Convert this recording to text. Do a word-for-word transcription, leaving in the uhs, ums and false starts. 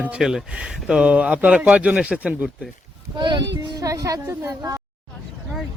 ছেলে। তো আপনারা কয়জন এসেছেন ঘুরতে? এই ছয় সাতজন হইব।